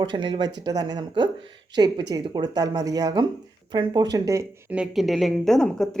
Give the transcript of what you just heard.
പോർഷനിൽ വെച്ചിട്ട് തന്നെ നമുക്ക് ഷേപ്പ് ചെയ്ത് കൊടുത്താൽ മതിയാകും. ഫ്രണ്ട് പോർഷന്റെ നെക്കിന്റെ ലെങ്ത് നമുക്ക് 3.